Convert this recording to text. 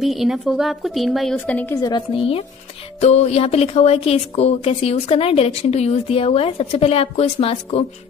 भी इनफ होगा, आपको 3 बार यूज़ करने की ज़रूरत नहीं है। तो यहाँ पे लिखा हुआ है कि इसको कैसे यूज़ करना है, direction to use दिया हुआ है। सबसे पहले आपको इस मास्क को